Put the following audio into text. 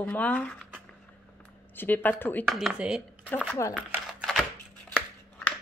Moi, je vais pas tout utiliser. Donc voilà.